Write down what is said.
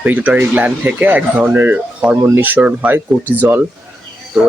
Pituitary gland থেকে এক ধরনের হরমোন নিঃসরণ হয়, কর্টিজল। তো